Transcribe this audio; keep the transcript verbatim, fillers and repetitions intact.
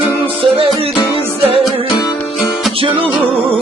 Söner denizler çöl olur.